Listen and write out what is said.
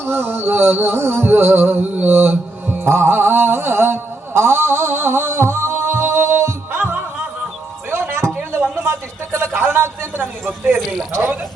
ಅಯ್ಯೋ, ನಾನು ಕೇಳಿದ ಒಂದು ಮಾತು ಇಷ್ಟಕ್ಕೆಲ್ಲ ಕಾರಣ ಆಗ್ತದೆ ಅಂತ ನಮ್ಗೆ ಗೊತ್ತೇ ಇರಲಿಲ್ಲ.